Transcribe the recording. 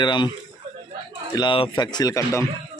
ఇలా ఫ్లెక్సీలు కట్టడం.